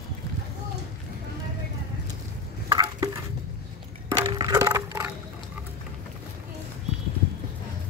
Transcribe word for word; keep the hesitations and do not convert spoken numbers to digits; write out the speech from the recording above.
(no speech)